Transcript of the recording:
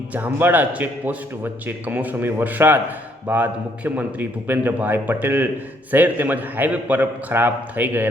જામવાડા checkpost વચ્ચે કમોસમી વરસાદ બાદ મુખ્યમંત્રી ભૂપેન્દ્રભાઈ પટેલ શહેર તેમજ હાઈવે પર ખરાબ થઈ ગયેલા.